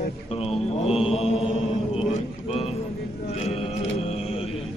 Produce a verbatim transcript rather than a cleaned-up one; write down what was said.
Allahu Ekber. La.